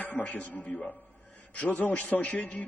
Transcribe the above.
Drachma się zgubiła. Przychodzą sąsiedzi.